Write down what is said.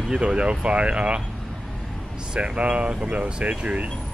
呢度有塊石啦，咁又寫住。